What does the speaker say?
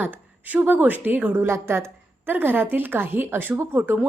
शुभ गोष्टी घडू लागतात, तर घरातील काही अशुभ फोटोमुळे.